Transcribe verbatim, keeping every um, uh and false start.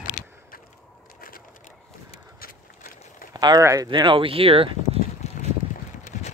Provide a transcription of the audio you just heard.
All right, then over here,